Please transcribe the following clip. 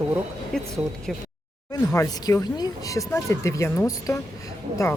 40%. Бенгальські огні 16,90. Так.